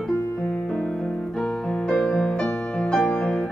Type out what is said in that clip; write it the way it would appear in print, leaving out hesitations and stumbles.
(no speech)